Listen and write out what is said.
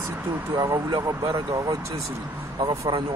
To aw ka wuli, aw ka baara kɛ, aw ka cɛsiri, aw ka fara ɲɔgɔn.